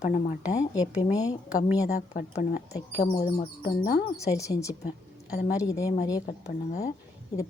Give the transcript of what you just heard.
பண்ண மாட்டேன். எப்பயுமே கம்மியாக தான் கட் பண்ணுவேன். தைக்கும் போது மட்டும்தான் சரி செஞ்சுப்பேன். அது மாதிரி இதே மாதிரியே கட் பண்ணுங்கள். இது.